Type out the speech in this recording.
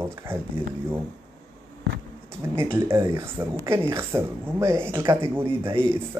بحال ديال اليوم. تمنيت الآ يخسر وكان يخسر، وما حيت ال catégorie ضعيف.